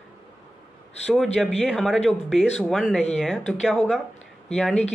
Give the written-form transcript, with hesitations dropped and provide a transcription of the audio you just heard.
सो जब ये हमारा जो बेस 1 नहीं है तो क्या होगा, यानी कि।